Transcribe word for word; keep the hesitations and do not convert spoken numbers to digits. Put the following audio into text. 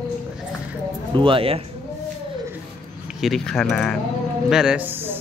Dua ya. Kiri kanan. Beres.